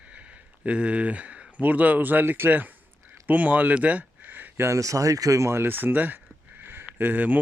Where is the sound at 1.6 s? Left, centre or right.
Right.